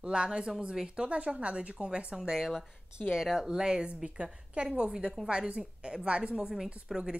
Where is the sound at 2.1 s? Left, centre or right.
Centre.